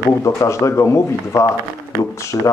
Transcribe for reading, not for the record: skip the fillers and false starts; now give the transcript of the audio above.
Bóg do każdego mówi dwa lub trzy